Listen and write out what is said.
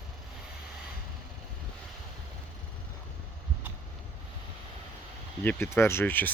Є підтверджуючі.